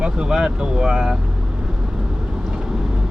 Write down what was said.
ก็คือว่าตัว